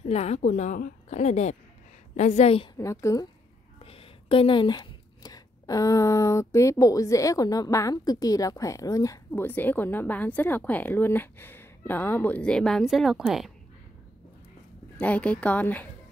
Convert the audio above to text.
Lá của nó khá là đẹp, lá dày, lá cứng. Cây này này, cái bộ rễ của nó bám cực kỳ là khỏe luôn nha. Bộ rễ của nó bám rất là khỏe luôn này. Đó, bộ rễ bám rất là khỏe. Đây cây con này.